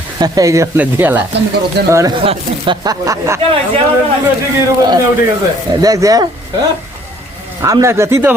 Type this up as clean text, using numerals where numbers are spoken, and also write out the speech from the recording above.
এই যে মানে দিয়ালা দেখছে আমরা একটা তিতো।